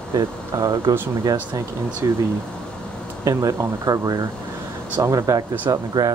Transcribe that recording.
that goes from the gas tank into the inlet on the carburetor. So I'm going to back this out in the grass.